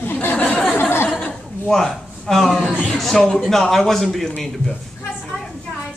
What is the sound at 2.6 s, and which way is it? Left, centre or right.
Speech, left.